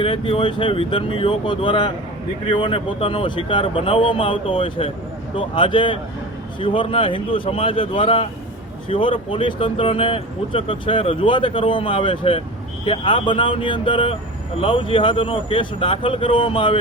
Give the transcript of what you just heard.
રહેતી હોય છે. વિધર્મી યુવકો દ્વારા દીકરીઓને પોતાનો શિકાર બનાવવામાં આવતો હોય છે. તો આજે શિહોરના હિન્દુ સમાજ દ્વારા શિહોર પોલીસ તંત્રને ઉચ્ચ કક્ષાએ રજૂઆત કરવામાં આવે છે કે આ બનાવની અંદર લવ જિહાદનો કેસ દાખલ કરવામાં આવે.